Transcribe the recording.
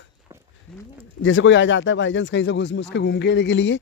जैसे कोई आ जाता है बाई चांस कहीं से घुस मुस के घूम के आने के लिए।